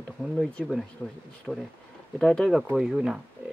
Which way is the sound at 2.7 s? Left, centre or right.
Centre.